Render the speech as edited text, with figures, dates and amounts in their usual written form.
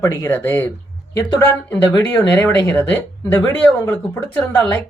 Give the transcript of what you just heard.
படுகிறது. இத்துடன் இந்த வீடியோ நிறைவடைகிறது. இந்த வீடியோ உங்களுக்கு பிடிச்சிருந்தா லைக்.